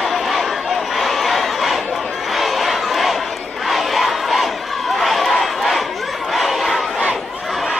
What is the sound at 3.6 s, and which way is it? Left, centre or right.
Battle cry, centre.